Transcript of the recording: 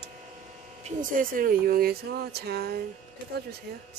핀셋을 이용해서 잘 뜯어주세요.